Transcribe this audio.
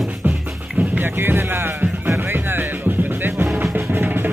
Y aquí viene la reina de los festejos.